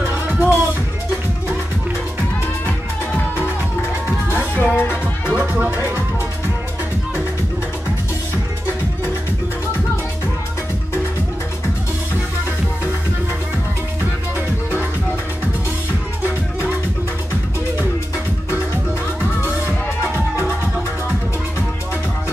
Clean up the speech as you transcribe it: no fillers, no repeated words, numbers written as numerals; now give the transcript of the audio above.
Let's go. Go, go, hey.